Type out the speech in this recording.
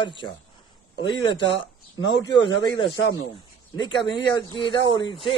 Lileta, naučio se Lile sa mnom. Nikad mi nije dao ni C.